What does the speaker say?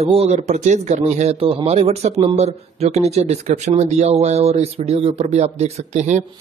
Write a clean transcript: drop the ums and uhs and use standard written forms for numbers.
वो अगर परचेज करनी है तो हमारे व्हाट्सएप नंबर जो कि नीचे डिस्क्रिप्शन में दिया हुआ है और इस वीडियो के ऊपर भी आप देख सकते हैं,